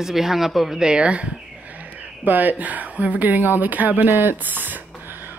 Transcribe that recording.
To be hung up over there. But we were getting all the cabinets.